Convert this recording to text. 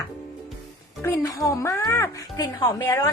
กลิ่นหอมมาก กลิ่นหอมเมลอน